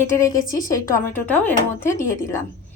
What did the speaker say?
কেটে রেখেছি সেই টমেটোটাও এর মধ্যে দিয়ে দিলাম।